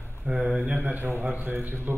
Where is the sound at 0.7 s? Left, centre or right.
Right.